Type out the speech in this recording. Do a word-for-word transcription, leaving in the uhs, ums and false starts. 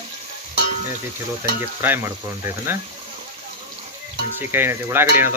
ಏನೈತಿ ಚಲೋ ತಂಗಿ ಫ್ರೈ ಮಾಡ್ಕೊಂಡ್ರಿ ಇದನ್ನು. ಮೆಣಸಿನ್ಕಾಯಿ ಏನೈತಿ, ಉಳ್ಳಾಗಡ್ಡಿ ಏನದ.